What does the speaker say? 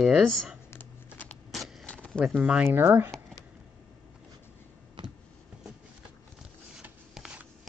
Is with minor.